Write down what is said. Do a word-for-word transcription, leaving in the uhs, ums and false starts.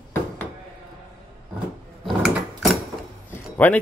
Vai na